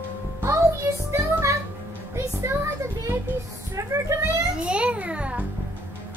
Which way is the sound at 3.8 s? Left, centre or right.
Right.